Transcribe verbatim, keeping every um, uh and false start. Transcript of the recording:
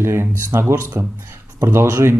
Десногорска в продолжении.